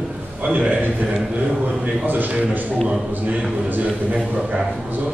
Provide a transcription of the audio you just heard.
Annyira elítélendő, hogy még az is érdemes foglalkozni, hogy az illető mekkora kárt okozott.